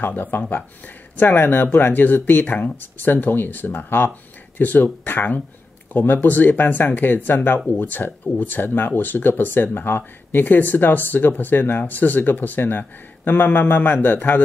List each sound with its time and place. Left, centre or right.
0.0 s speech: left